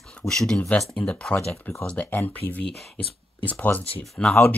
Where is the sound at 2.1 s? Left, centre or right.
Left.